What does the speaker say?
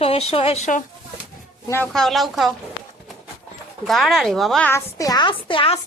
এসো এসো, নাও খাও, লাউ খাও। দাঁড়া রে বাবা, আস্তে আস্তে আস্তে।